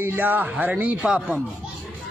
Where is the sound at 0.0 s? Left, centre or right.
Right.